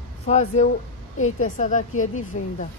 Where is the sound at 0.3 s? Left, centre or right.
Left.